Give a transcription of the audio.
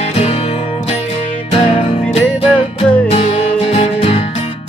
Dumeni tempi dei bel.